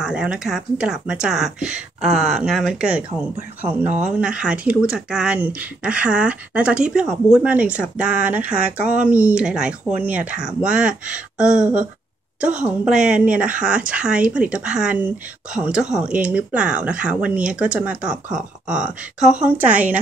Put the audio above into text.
แล้วนะคะเพิ่งกลับมาจาก งานวันเกิดของน้องนะคะที่รู้จักกันนะคะหลังจากที่ไปออกบูธมา1สัปดาห์นะคะ ก็มีหลายๆคนเนี่ยถามว่า เจ้าของแบรนด์เนี่ยนะคะใช้ผลิตภัณฑ์ของเจ้าของเองหรือเปล่านะคะ วันนี้ก็จะมาตอบ ข้อข้องใจนะ